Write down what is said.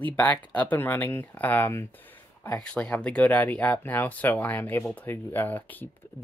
Back up and running. I actually have the GoDaddy app now, so I am able to keep